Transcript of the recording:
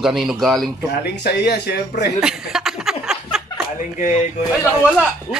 Kanino galing to? Galing sa iya, syempre. Galing kay Kuya. Ay, nakawala!